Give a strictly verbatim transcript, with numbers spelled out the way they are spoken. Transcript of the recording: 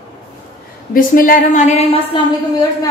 बिस्मिल्लाहिर्रहमानिर्रहीम। अस्सलाम वालेकुम व्यूअर्स, मैं।